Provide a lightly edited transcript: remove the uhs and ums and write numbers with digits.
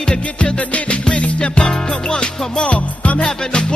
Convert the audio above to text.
To get to the nitty gritty, step up, come on, come on. I'm having a